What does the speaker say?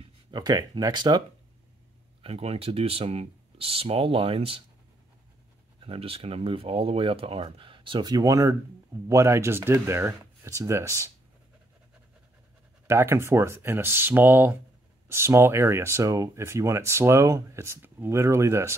Okay, next up, I'm going to do some small lines, and I'm just going to move all the way up the arm. So if you wondered what I just did there, it's this. Back and forth in a small, small area. So if you want it slow, it's literally this.